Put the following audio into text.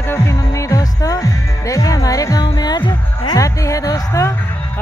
की मम्मी दोस्तों, देखिए हमारे गांव में आज शादी है दोस्तों।